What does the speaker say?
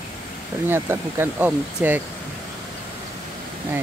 Ternyata bukan Om Jack. Nah,